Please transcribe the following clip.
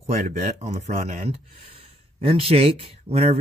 quite a bit on the front end and shake whenever